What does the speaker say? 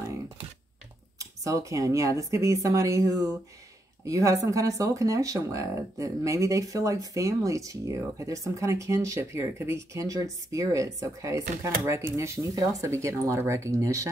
Soul kin. Yeah, this could be somebody who you have some kind of soul connection with. Maybe they feel like family to you. Okay, there's some kind of kinship here. It could be kindred spirits, okay? Some kind of recognition. You could also be getting a lot of recognition.